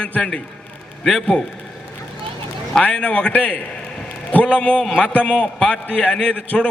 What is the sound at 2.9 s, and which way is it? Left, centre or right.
Speech, left.